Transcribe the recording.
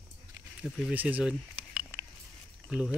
ये PVC join glue है।